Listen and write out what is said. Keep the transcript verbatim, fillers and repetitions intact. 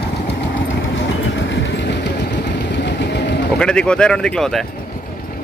ఒకటే దిక్కు పోతాయి, రెండు దిక్కులు పోతాయి?